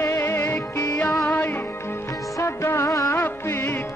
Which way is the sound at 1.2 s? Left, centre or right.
Left.